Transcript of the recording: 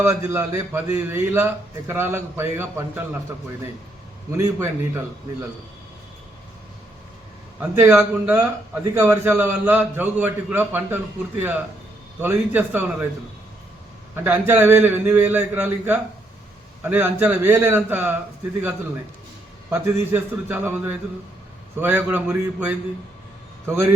జిల్లాలో 10,000 ఎకరాలకు పైగా పంటలు నష్టపోయినాయి, మునిగిపోయిన నీళ్ళల్లో. అంతేకాకుండా అధిక వర్షాల వల్ల జౌగు బట్టి కూడా పంటలు పూర్తిగా తొలగించేస్తూ ఉన్నారు రైతులు. అంటే అంచనా వేయలేము ఎన్ని వేల ఎకరాలు ఇంకా అనేది అంచనా వేయలేనంత స్థితిగతులు ఉన్నాయి. పత్తి తీసేస్తున్నారు చాలామంది రైతులు, సోయా కూడా మురిగిపోయింది, తొగరి.